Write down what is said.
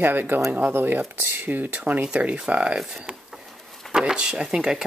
Have it going all the way up to 2035, which I think I